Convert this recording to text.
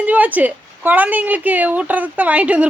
போச்சு. குழந்தைங்களுக்கு ஊட்டுறதுக்கு தான் வாங்கிட்டு வந்து.